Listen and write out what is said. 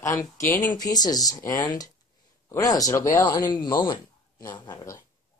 I'm gaining pieces, and who knows, it'll be out any moment. No, not really.